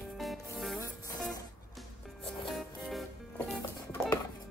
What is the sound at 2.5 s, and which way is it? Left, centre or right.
Music, centre.